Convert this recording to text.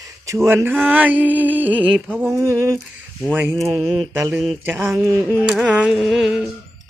ชวนให้พะวง งวยงงตะลึงจัง